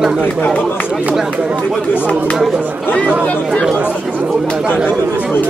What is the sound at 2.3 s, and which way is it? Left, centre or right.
Speech, centre.